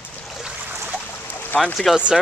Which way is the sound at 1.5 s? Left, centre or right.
Centre.